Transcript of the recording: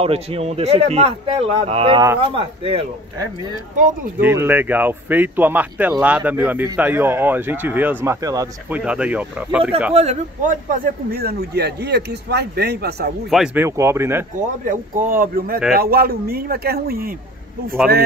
Tinha um desse aqui. Ele É martelado, feito a martelo. É mesmo. Todos dois. Que legal, feito a martelada, meu amigo. Tá aí, ó, a gente vê as marteladas que foi dada aí, ó, pra fabricar. E outra coisa, viu? Pode fazer comida no dia a dia, que isso faz bem pra saúde. Faz bem o cobre, né? O cobre, o metal, o alumínio é que é ruim. O alumínio.